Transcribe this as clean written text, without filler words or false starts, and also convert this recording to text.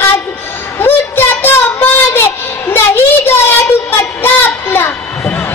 मुझे तो माने नहीं जोया दुपट्टा अपना।